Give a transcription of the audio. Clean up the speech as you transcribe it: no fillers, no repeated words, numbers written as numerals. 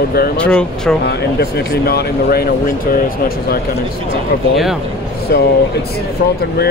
Very much. True, true. And definitely not in the rain or winter as much as I can avoid. Yeah. So it's front and rear.